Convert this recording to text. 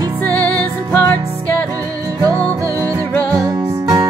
Pieces and parts scattered over the rugs.